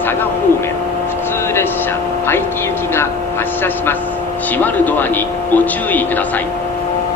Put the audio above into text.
佐賀方面普通列車早岐行きが発車します。閉まるドアにご注意ください。